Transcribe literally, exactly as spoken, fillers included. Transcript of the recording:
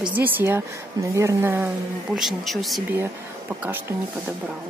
Здесь я, наверное, больше ничего себе пока что не подобрала.